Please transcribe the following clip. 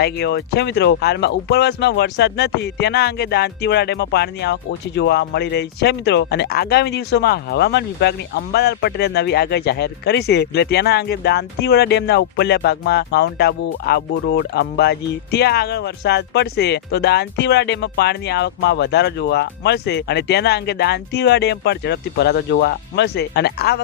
ગયો છે મિત્રો. હાલમાં ઉપરવાસમાં વરસાદ નથી, તેના અંગે દાંતીવાડા ડેમમાં પાણીની આવક ઓછી જોવા મળી રહી છે મિત્રો. અને આગામી દિવસોમાં હવામાન વિભાગની અંબાલાલ પટેલે નવી આગાહી જાહેર કરી છે, એટલે તેના અંગે દાંતીવાડા ડેમના ઉપરલા ભાગમાં માઉન્ટ આબુ, આબુ રોડ, અંબાજી ત્યાં આગળ વરસાદ પડશે તો દાંતીવાડા ડેમમાં પાણીની આવકમાં વધારો જોવા મળશે અને તેના અંગે દાંતીવાડા ડેમ પણ ઝડપથી ભરાતો જોવા મળશે. અને આ